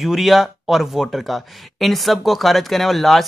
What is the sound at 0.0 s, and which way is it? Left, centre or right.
Speech, centre.